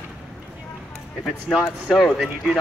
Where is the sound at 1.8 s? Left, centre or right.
Centre.